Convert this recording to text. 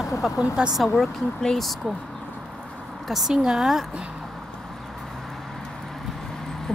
Ako papunta sa working place ko. Kasi nga,